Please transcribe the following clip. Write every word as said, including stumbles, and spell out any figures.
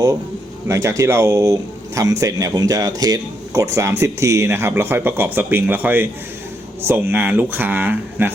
หลังจากที่เราทำเสร็จเนี่ยผมจะ test กด สามสิบ ทีนะครับ แล้วค่อยประกอบสปริง แล้วค่อย ส่งงานลูกค้านะ